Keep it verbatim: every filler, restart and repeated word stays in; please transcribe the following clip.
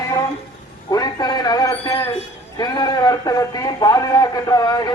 குளித்தலை நகரத்தில் சில்லறை வர்த்தகத்தையும் பாதுகாக்கின்ற வகையில்.